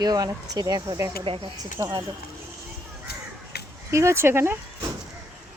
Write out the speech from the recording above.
বানাচ্ছে, দেখো দেখো, দেখাচ্ছি তোমাদের। কি করছো এখানে?